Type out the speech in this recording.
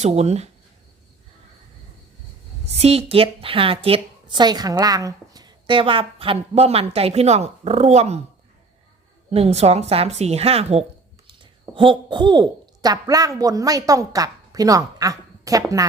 47 57 ใส่ข้างล่าง แต่ว่าพันบ่มั่นใจพี่น้องรวม 1 2 3 4 5 6 6 คู่จับล่างบนไม่ต้องกลับพี่น้อง อ่ะ แคปหน้า